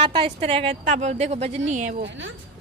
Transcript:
आता इस तरह का, इतना देखो वजनी है वो।